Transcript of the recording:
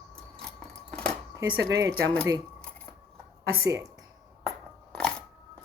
हे सगळे याच्यामध्ये असे आहेत.